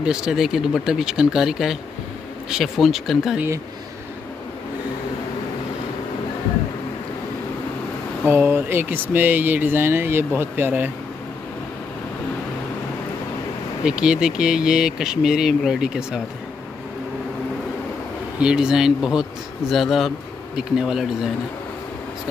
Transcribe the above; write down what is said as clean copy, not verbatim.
Best है। देखिए दुपट्टा भी चिकनकारी का है, शेफोन चिकनकारी है। और एक इसमें ये डिज़ाइन है, ये बहुत प्यारा है। एक ये देखिए, ये कश्मीरी एम्ब्रॉयडरी के साथ है। ये डिज़ाइन बहुत ज़्यादा बिकने वाला डिज़ाइन है।